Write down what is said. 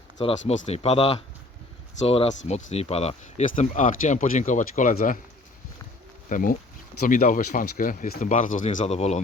Coraz mocniej pada. Coraz mocniej pada. Chciałem podziękować koledze temu, co mi dał weszwanczkę. Jestem bardzo z niej zadowolony.